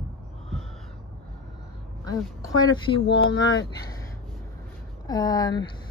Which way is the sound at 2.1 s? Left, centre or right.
Centre.